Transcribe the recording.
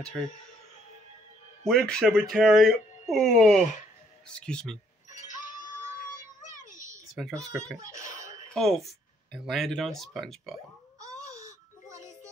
Cemetery. Wig Cemetery. Oh, excuse me. SpongeBob SquarePants. Oh, it landed on SpongeBob.